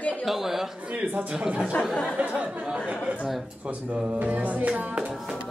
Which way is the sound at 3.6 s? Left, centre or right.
Right.